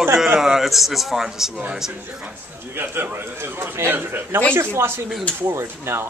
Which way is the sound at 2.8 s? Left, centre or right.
Right.